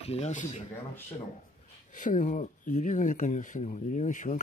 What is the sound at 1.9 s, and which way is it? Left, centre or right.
Speech, left.